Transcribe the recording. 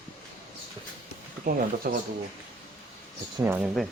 뚜껑이 안 닫혀가지고 대충이 아닌데.